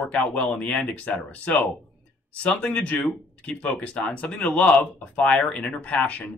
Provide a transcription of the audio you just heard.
Work out well in the end, etc. So something to do, to keep focused on, something to love, a fire, an inner passion.